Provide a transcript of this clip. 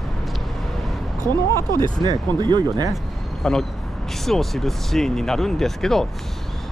この後ですね、今度いよいよね、キスをするシーンになるんですけど。